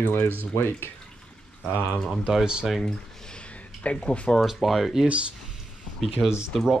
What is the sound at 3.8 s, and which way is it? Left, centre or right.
Speech, left.